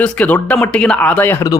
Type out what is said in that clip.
ದೊಡ್ಡ ಮಟ್ಟಿಗಿನ ಆದಾಯ ಹರಿದು.